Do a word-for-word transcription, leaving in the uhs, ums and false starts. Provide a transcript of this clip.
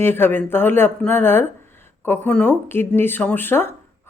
খাবেন, তাহলে আপনার আর কখনও কিডনির সমস্যা।